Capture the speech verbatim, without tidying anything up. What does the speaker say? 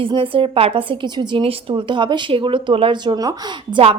বিজনেসের পারপাসে কিছু জিনিস তুলতে হবে, সেগুলো তোলার জন্য যাব।